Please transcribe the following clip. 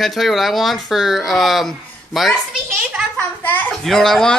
Can I tell you what I want for my... For us to behave, I'm fine with that. You know what I want?